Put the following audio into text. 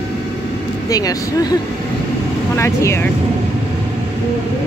Dinges. Vanuit hier.